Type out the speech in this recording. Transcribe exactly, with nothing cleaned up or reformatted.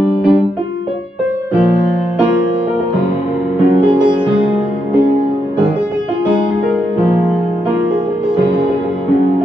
(no speech)